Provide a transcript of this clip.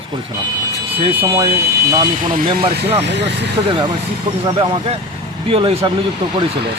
করেছিলাম। সেই সময় না আমি কোনো মেম্বার ছিলাম, একজন শিক্ষক এবং শিক্ষক হিসাবে আমাকে বিএলও হিসাবে নিযুক্ত করেছিল।